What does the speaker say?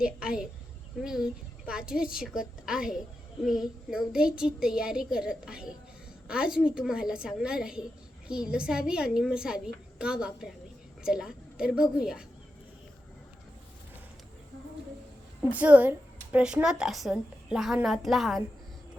आहे. मी पाचवीत शिकत आहे. मी नवोदयची तयारी करत आहे. आज मी तुम्हाला सांगणार आहे की लसावी आणि मसावी का वापरावे. चला तर बघूया. जर प्रश्नात असेल लहानात लहान.